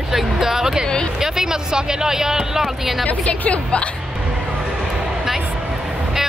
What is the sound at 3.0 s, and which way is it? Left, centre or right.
Speech, left.